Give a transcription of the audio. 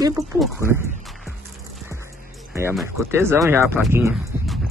Pro pouco, né? Aí, mas ficou tesão já a plaquinha.